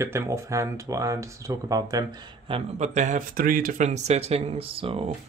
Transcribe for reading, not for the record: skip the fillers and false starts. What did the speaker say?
Get them offhand and just to talk about them. But they have three different settings, so.